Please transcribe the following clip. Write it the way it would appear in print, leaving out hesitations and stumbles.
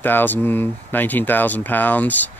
19,000 pounds.